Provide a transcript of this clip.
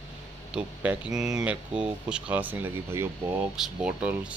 तो पैकिंग मेरे को कुछ खास नहीं लगी भाइयों, बॉक्स बॉटल्स।